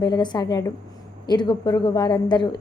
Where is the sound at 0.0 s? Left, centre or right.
Centre.